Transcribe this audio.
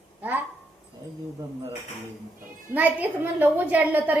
हा? काय जीव दमणार असेल लय म्हातारा. नाही, तेच म्हणलं उजाडलं तर.